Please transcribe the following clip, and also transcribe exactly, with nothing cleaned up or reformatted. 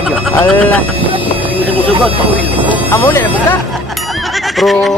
Ala. Musugot. Amo na buka. Pero.